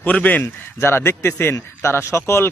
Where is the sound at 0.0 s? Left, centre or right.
Left.